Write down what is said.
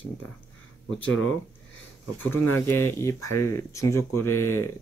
모쪼록 불운하게 이 발 중족골의